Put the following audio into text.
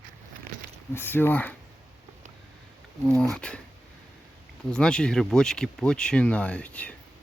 Все. От. То значить, грибочки починають.